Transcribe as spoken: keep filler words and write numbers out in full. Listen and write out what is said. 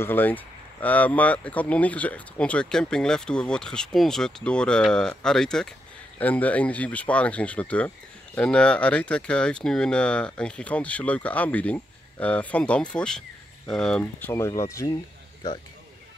Geleend. Uh, maar ik had het nog niet gezegd, onze Camping Lef Tour wordt gesponsord door uh, Aretec en de energiebesparingsinstallateur. En uh, Aretec heeft nu een, uh, een gigantische leuke aanbieding uh, van Danfoss. Uh, ik zal hem even laten zien. Kijk.